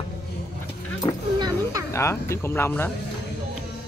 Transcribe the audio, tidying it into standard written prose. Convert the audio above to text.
Đó, trứng khủng long đó.